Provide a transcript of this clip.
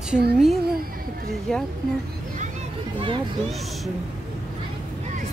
Очень мило и приятно для души.